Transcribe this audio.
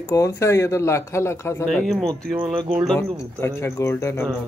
कौन सा है ये? तो लाखा लाखा सा। नहीं, ये मोतियों वाला गोल्डन कबूतर। अच्छा, गोल्डन है।